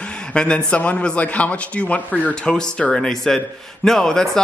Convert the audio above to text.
And then someone was like, how much do you want for your toaster? And I said, no, that's not